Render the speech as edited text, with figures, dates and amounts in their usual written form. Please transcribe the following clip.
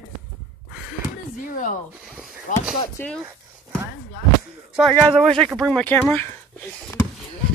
2-0. Rob's got 2. Ryan's got 0. Sorry guys, I wish I could bring my camera.